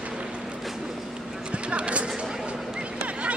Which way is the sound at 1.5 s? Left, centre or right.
Right.